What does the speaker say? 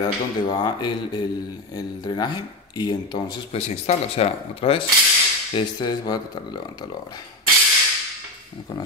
Donde va el drenaje y entonces pues se instala. O sea, otra vez, este es, voy a tratar de levantarlo ahora. Con